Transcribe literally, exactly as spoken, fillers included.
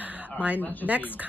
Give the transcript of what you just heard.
My next